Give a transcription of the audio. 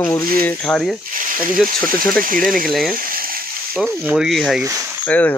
मुर्गी खा रही है, ताकि जो छोटे छोटे कीड़े निकलेंगे वो मुर्गी खाएगी।